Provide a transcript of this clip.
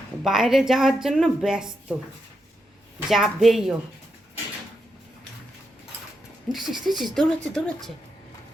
বাইরে যাওয়ার জন্য ব্যস্ত, যাবেই ও। দেখছিস, দেখছিস, দৌড়াচ্ছে দৌড়াচ্ছে।